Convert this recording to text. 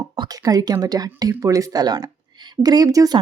ഒക്കെ കഴിക്കാൻ പറ്റിയ അടിപൊളി സ്ഥലമാണ്. Grape juice.